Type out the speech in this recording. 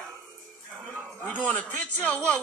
We doing a picture or what?